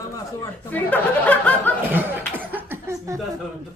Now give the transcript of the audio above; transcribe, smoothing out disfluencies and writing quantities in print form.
असं वाटतं. स्मिता.